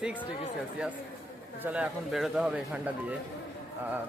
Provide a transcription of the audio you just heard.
6 degree Celsius। চলো, এখন বেরোতে হবে এখানটা দিয়ে।